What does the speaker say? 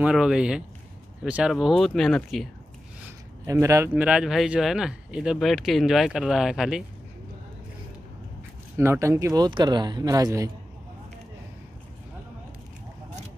उम्र हो गई है, बेचारा बहुत मेहनत की है। मिराज भाई जो है ना, इधर बैठ के एंजॉय कर रहा है, खाली नौटंकी बहुत कर रहा है मिराज भाई।